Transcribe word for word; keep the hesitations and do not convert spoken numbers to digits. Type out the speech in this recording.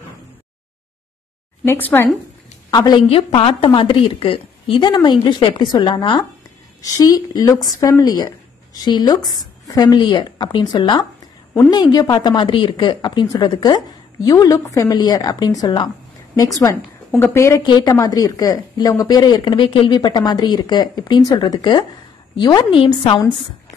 Next one, அவளை எங்கேயோ பார்த்த மாதிரி இருக்கு. இதை நம்ம இங்கிலீஷ்ல எப்படி சொல்லலாம்னா she looks familiar. She looks familiar அப்படின்னு சொல்லலாம். உன்னை எங்கேயோ பார்த்த மாதிரி இருக்கு அப்படின்னு சொல்றதுக்கு you look familiar அப்படின்னு சொல்லலாம். நெக்ஸ்ட் ஒன், உங்க பேரை கேட்ட மாதிரி இருக்கு, இல்ல உங்க பேரை ஏற்கனவே கேள்விப்பட்ட மாதிரி இருக்கு இப்படின்னு சொல்றதுக்கு your name sounds.